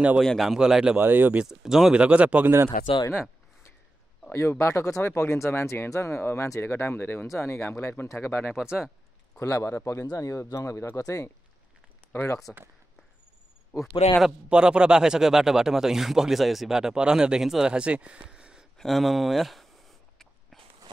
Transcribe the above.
अब यहाँ घामको लाइटले भएर यो जङ्गलभित्रको चाहिँ पग्लिँदैन थाहा छ होइन, यो बाटोको सबै पग्लिन्छ, मान्छे हिँड्छ, मान्छे हिँडेको टाइम धेरै हुन्छ, अनि घामको लाइट पनि ठ्याक्कै बाटोमा पर्छ, खुल्ला भएर पग्लिन्छ, अनि यो जङ्गलभित्रको चाहिँ रहिरहेको छ। पुरा यहाँ त पर पुरा बाफाइसक्यो बाटो बाटोमा त यहाँ पग्लिसकेपछि बाटो पर नै देखिन्छ, तर खासै आमामा यार।